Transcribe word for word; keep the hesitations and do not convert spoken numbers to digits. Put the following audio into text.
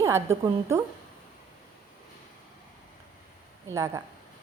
అద్దుకుంటూ ఇలాగా.